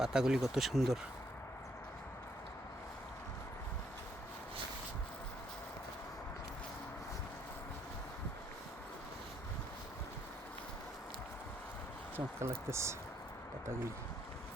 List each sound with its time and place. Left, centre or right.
0.0 s speech: centre
12.1 s speech: right